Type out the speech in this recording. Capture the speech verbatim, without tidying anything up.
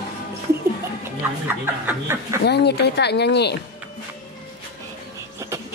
Nyanyi, dia nyanyi. Nyanyi Teta, nyanyi.